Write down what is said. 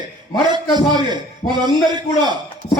మరొక్కసారి వాళ్ళందరికీ కూడా.